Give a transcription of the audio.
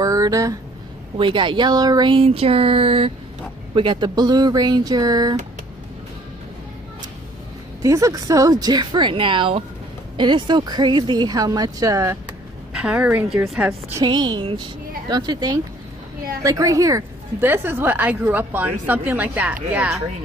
We got Yellow Ranger. We got the Blue Ranger. These look so different now. It is so crazy how much Power Rangers has changed. Yeah. Don't you think? Yeah. Like right here. This is what I grew up on. Something like that. Yeah.